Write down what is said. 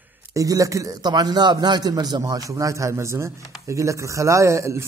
يقول لك طبعا هنا بنهاية الملزمه هاي، شوف نهاية هاي الملزمه، يقول لك الخلايا.